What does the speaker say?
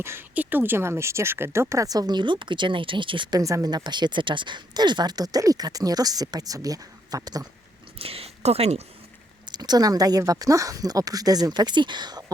I tu, gdzie mamy ścieżkę do pracowni lub gdzie najczęściej spędzamy na pasiece czas, też warto delikatnie rozsypać sobie wapno. Kochani, co nam daje wapno? No, oprócz dezynfekcji,